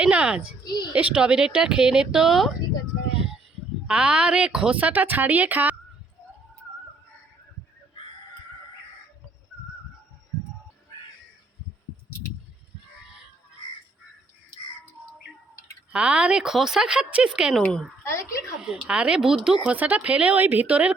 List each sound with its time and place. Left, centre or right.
0.0 s speech: centre
3.8 s speech: centre
15.9 s speech: right
17.5 s speech: centre
18.0 s a woman's voice: left
18.6 s speech: centre
19.7 s speech: right